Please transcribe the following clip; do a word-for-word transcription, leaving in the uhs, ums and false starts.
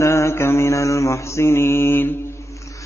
مِنَ الْمُحْسِنِينَ.